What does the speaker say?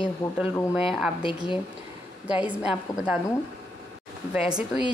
ये hotel room है, आप देखिए। गाइस मैं आपको बता दूं, वैसे तो ये।